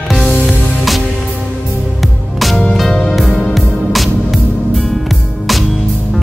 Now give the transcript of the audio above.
(no speech)